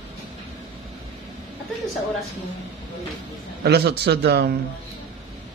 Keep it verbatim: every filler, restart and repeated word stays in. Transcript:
Ato to sa oras mo. Alas otso daw.